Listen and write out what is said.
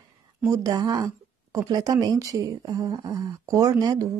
mudar completamente a cor, né, do